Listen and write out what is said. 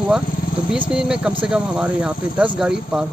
हुआ तो 20 मिनट में कम से कम हमारे यहाँ पे 10 गाड़ी पार।